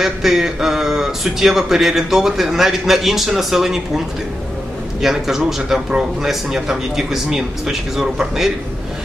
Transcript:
Проекти суттєво переорієнтовувати навіть на інші населені пункти. Я не кажу вже там про внесення там якихось змін з точки зору партнерів.